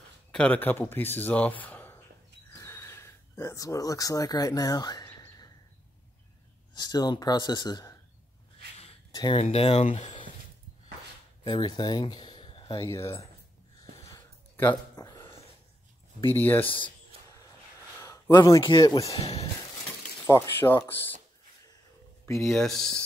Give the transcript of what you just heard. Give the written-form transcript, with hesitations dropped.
Cut a couple pieces off. That's what it looks like right now. Still in process of tearing down everything. I got BDS leveling kit with Fox Shocks BDS.